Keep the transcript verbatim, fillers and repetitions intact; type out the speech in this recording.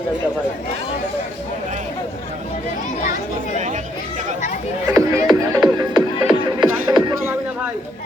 যাবি না ভাই।